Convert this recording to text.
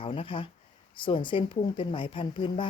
วนะคะ ส่วนเส้นพุ่งเป็นไหมพันธุ์พื้นบ้าน